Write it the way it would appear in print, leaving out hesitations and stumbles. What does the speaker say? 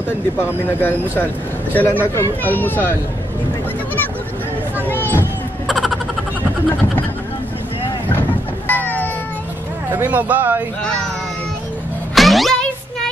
Hindi pa kami nag-almusal. Siya lang nag-almusal. Sabi mo, bye! Bye! Hi guys!